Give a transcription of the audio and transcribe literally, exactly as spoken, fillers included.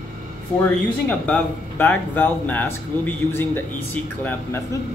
For using a bag valve mask, we'll be using the A C clamp method.